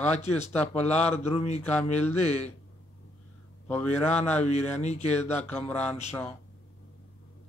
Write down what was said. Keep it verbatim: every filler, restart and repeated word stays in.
هغه چې ستا په لار درومي کامل دی، په ویرانه ویرانی کې دا کامران شو.